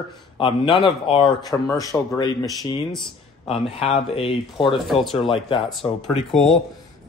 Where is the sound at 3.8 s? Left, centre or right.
Centre.